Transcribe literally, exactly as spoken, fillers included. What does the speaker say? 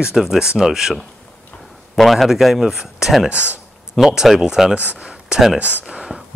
Of this notion when I had a game of tennis, not table tennis, tennis.